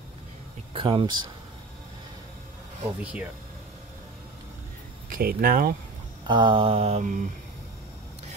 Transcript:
It comes over here. Okay, now.